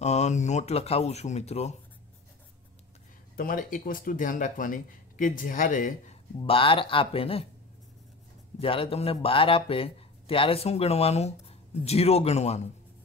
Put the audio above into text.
Not લખાવું છું મિત્રો. તમારે એક વસ્તુ ધ્યાન રાખવાની કે જ્યારે બાર આપે ને, જ્યારે તમને બાર આપે ત્યારે શું ગણવાનું? જીરો ગણવાનું.